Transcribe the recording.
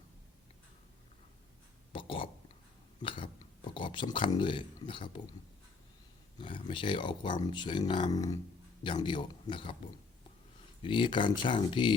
ประกอบ นะครับ ประกอบสำคัญด้วยนะครับผม นะไม่ใช่เอาความสวยงามอย่างเดียวนะครับผม ทีนี้การสร้างที่